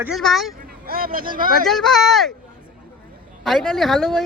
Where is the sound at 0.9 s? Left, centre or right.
Right.